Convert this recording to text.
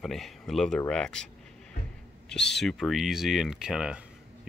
We love their racks. Just super easy and kind of, you